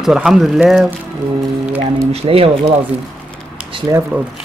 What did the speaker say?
والحمد لله، ويعني مش لاقيها والله العظيم، مش لاقيها في الأوضة.